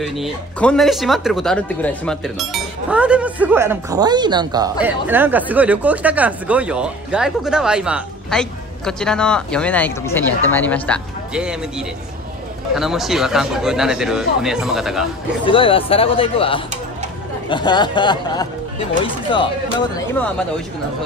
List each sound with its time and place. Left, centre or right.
0.0 s speech: centre
12.7 s speech: centre
15.4 s speech: centre